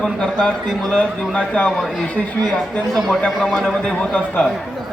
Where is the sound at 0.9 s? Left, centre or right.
Left.